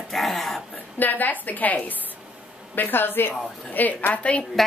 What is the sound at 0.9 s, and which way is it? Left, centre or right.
A woman's voice, left.